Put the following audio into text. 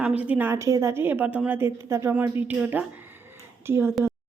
আমি যদি না ঠেয়ে থাকি। এবার তোমরা দেখতে থাকো আমার ভিডিওটা কী হতে।